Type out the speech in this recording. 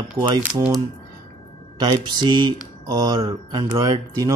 आपको iPhone, type सी और Android तीनों।